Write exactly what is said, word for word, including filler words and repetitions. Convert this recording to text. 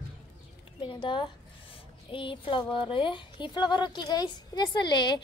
പിന്നെ ഇതാ ഈ ഫ്ലവർ, ഈ ഫ്ലവറൊക്കെ ഗൈസ് രസല്ലേ?